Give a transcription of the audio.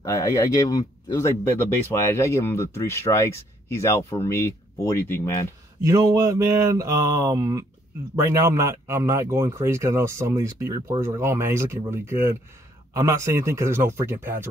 I gave him, it was like the baseball adage. I gave him the 3 strikes. He's out for me. But what do you think, man? You know what, man? Right now I'm not going crazy because I know some of these beat reporters are like, oh man, he's looking really good. I'm not saying anything because there's no freaking pads.